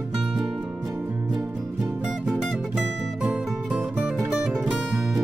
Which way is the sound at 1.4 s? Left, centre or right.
Right.